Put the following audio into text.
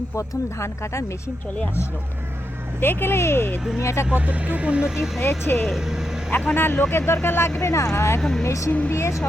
প্রথম ধান কাটার মেশিন চলে আসলো। দেখলে দুনিয়াটা কতটুকু উন্নতি হয়েছে। এখন আর লোকের দরকার লাগবে না, এখন মেশিন দিয়ে সব।